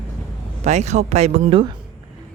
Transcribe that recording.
ไปเข้าไปเบิ่งดู